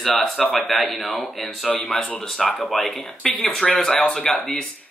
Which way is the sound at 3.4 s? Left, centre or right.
Centre.